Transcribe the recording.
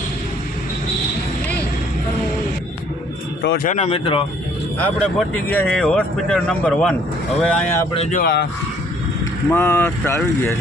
તો છે ને મિત્રો, આપણે પહોંચી ગયા છીએ હોસ્પિટલ નંબર 1. હવે અહીંયા આપણે જો આ મસ્ત આવી ગયા છે.